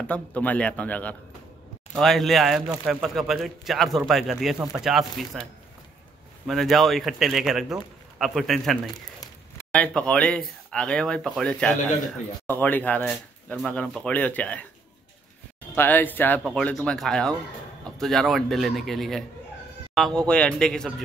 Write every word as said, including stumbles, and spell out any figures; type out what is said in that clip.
खत्म तो मैं ले आता हूँ जाकर। भाई ले आया हूँ पैम्पर्स का पैकेट, चार सौ रुपये का दिया, इसमें पचास पीस हैं। मैंने जाओ इकट्ठे लेके रख दूँ, आपको टेंशन नहीं। भाई पकौड़े आ गए भाई, पकौड़े चाय खा रहे हैं, पकौड़े खा रहे हैं, गर्मा गर्म पकौड़े और चाय। भाई चाय पकौड़े तो मैं खाया हूँ, अब तो जा रहा हूँ अंडे लेने के लिए। आपको कोई अंडे की सब्जी।